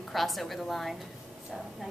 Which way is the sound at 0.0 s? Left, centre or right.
Centre.